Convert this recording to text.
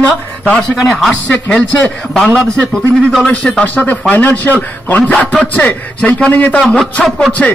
না, তারা সেখানে হাসছে, খেলছে। বাংলাদেশের প্রতিনিধি দল এসছে, তার সাথে ফাইন্যান্সিয়াল কন্ট্রাক্ট হচ্ছে, সেইখানে গিয়ে তারা মোচ্ছব করছে।